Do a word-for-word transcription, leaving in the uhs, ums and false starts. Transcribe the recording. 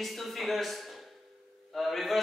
These two figures uh, reverse.